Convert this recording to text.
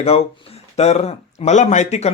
गाव. तर मला माहिती.